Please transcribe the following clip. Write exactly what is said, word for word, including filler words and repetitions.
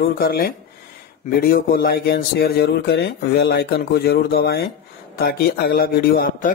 जरूर कर लें। वीडियो को like and share जरूर करें, बेल आइकन को जरूर दबाएं ताकि अगला वीडियो आप तक।